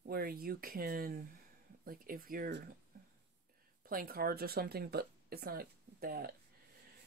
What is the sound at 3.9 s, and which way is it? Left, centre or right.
Speech, right.